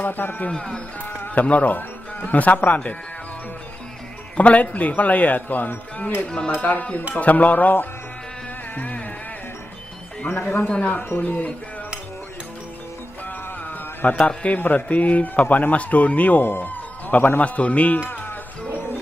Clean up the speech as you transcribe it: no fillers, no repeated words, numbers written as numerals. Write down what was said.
Pak Tarkim. Jam 2. Nang Sapran, Dit. Kemelayat beli, melayat kon. Ini Mama Tarkim. Jam 2. Anaknya kan sana kuliah. Pak Tarkim berarti bapaknya Mas Doni oh. Bapaknya Mas Doni.